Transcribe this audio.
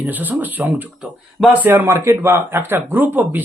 বিজনেসের সঙ্গে সংযুক্ত, বা শেয়ার মার্কেট বা একটা গ্রুপ অফ।